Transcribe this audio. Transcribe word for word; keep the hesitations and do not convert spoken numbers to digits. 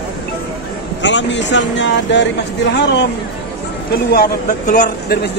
Kalau misalnya dari Masjidil Haram keluar keluar dari Masjidil